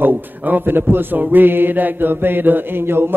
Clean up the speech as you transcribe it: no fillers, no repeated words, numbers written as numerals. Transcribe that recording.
I'm finna put some red activator in your